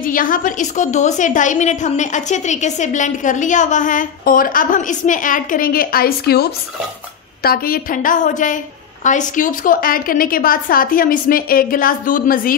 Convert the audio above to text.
जी यहाँ पर इसको 2 से 2.5 मिनट हमने अच्छे तरीके से ब्लेंड कर लिया हुआ है और अब हम इसमें ऐड करेंगे आइस क्यूब्स ताकि ये ठंडा हो जाए। आइस क्यूब्स को ऐड करने के बाद साथ ही हम इसमें 1 गिलास दूध मजीद।